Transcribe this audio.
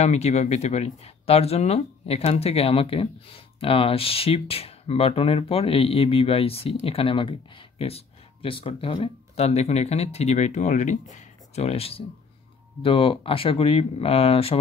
আমি কীভাবে পেতে পারি? তার জন্য এখান থেকে আমাকে শিফট বাটনের পর এই AB by C এখানে আমাকে প্রেস করতে হবে। তার দেখুন, এখানে 3/2 অলরেডি চলে এসেছে। তো আশা করি সবাই।